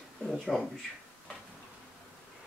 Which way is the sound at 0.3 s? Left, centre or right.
Centre.